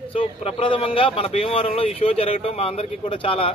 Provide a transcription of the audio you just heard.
So ప్రప్రథమంగా మన భీమవరంలో ఈ షో జరగటం మా అందరికీ కూడా చాలా.